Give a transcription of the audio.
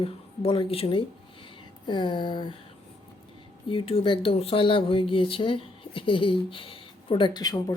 বলার কিছু নেই। ইউটিউব একদম সয়লাব হয়ে গিয়েছে এই প্রোডাক্টটি সম্পর্কে।